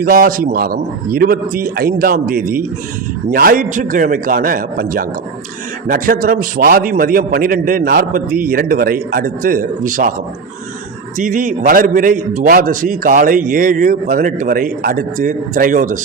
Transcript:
வைகாசி மாதம் 25ஆம் தேதி ஞாயிற்றுக்கிழமைக்கான பஞ்சாங்கம். நட்சத்திரம் சுவாதி மதியம் 12:42 வரை, அடுத்து விசாகம். திதி வளர்பிறை துவாதசி காலை 7:18 வரை, அடுத்து திரையோதசி.